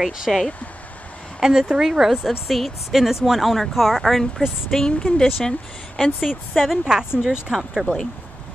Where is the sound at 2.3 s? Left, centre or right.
Centre.